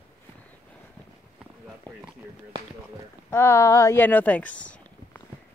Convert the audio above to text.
That's where you see your grizzlies over there. Yeah, no thanks.